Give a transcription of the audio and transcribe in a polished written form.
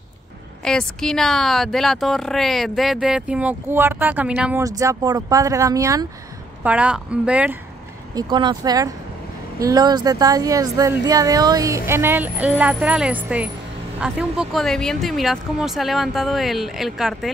Esquina de la torre de Decimocuarta, caminamos ya por Padre Damián para ver y conocer los detalles del día de hoy en el lateral este. Hace un poco de viento y mirad cómo se ha levantado el cartel.